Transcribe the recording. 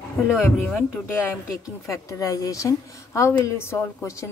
Hello everyone, today I am taking factorization. How will you solve question